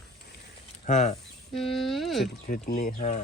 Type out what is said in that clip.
ห้า ชุดนี้ห้า